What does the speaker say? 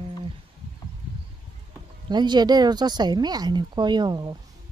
Lần giờ đây cho sảy mấy ai này coi yo.